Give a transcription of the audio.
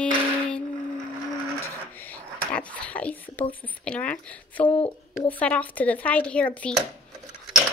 And that's how you're supposed to spin around. So we'll set off to the side here, see.